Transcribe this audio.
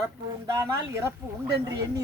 பிறப்பு உண்டானால் இறப்பு உண்டென்று எண்ணி.